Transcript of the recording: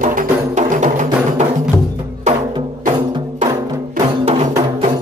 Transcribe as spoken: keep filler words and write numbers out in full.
(no speech)